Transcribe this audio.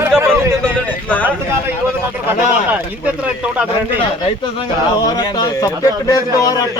ರೈತ ಸಂಘದ ಹೋರಾಟ ಸಬ್ಜೆಕ್ಟ್ ಬೇಸ್ಡ್ ಹೋರಾಟ.